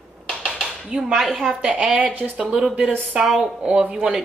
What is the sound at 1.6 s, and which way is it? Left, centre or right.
A woman's voice, right.